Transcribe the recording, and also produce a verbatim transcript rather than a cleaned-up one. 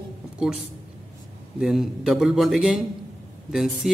of course, then double bond again, then C.